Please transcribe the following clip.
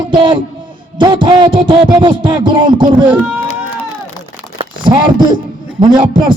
দল যথাযথ ব্যবস্থা গ্রহণ করবে। স্যার, মানে আপনার।